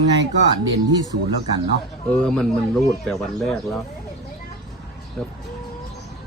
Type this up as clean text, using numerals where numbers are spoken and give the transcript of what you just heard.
ไงก็เด่นที่0แล้วกันเนาะ เออ มันรูดแต่วันแรกแล้ว